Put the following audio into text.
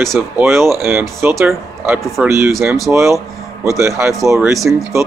Choice of oil and filter. I prefer to use AMSOIL with a high flow racing filter.